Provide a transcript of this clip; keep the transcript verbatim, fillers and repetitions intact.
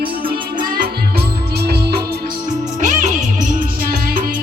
હે.